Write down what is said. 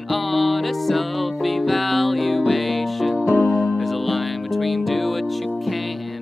Honest self-evaluation. There's a line between do what you can.